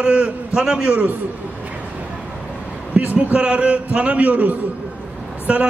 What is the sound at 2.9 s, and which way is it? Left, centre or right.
A man's voice, right.